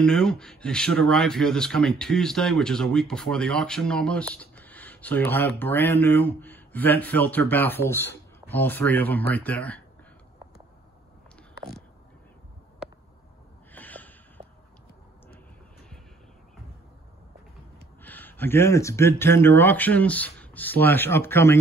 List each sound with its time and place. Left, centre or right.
0.0 s speech: centre
13.7 s snort: centre
14.4 s a sound: right
18.0 s speech: centre